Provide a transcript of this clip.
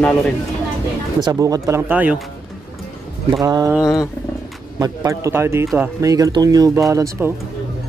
Panalo rin. Nasa bungad pa lang tayo. Baka mag part 2 tayo dito ah. May ganitong New Balance pa oh.